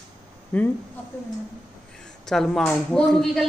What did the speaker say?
चल, मैं आऊँ। मोनू की।